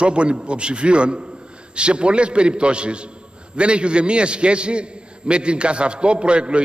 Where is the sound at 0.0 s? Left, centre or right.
Right.